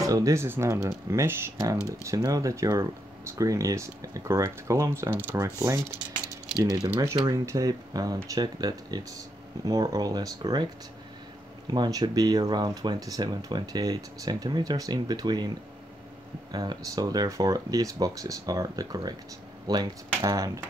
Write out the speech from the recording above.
So this is now the mesh, and to know that your screen is correct columns and correct length, you need a measuring tape and check that it's more or less correct. Mine should be around 27-28 centimeters in between, so therefore these boxes are the correct length and